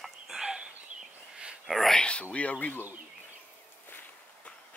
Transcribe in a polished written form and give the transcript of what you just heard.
All right, so we are reloaded.